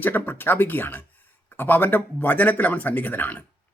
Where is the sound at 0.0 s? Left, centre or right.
Left.